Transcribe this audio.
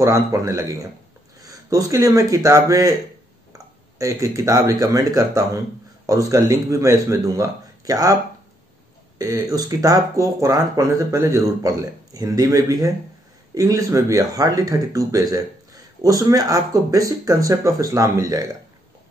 कुरान पढ़ने लगेंगे। तो उसके लिए मैं एक किताब रिकमेंड करता हूँ और उसका लिंक भी मैं इसमें दूंगा कि आप उस किताब को कुरान पढ़ने से पहले ज़रूर पढ़ लें। हिंदी में भी है, इंग्लिश में भी है, हार्डली 32 पेज है। उसमें आपको basic concept of इस्लाम मिल जाएगा।